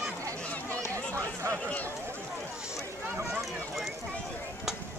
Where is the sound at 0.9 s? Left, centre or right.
Left.